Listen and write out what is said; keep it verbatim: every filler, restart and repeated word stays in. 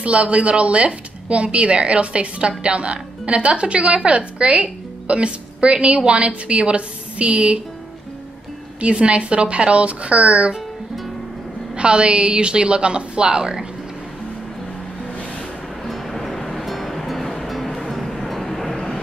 Lovely little lift won't be there. It'll stay stuck down there. And if that's what you're going for, that's great. But Miss Brittany wanted to be able to see these nice little petals curve how they usually look on the flower.